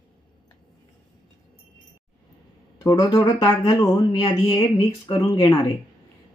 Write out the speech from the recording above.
थोडं थोडं ताक घालून मी आधी हे मिक्स करून घेणार आहे.